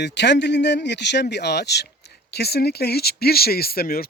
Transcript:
Kendiliğinden yetişen bir ağaç. Kesinlikle hiçbir şey istemiyor.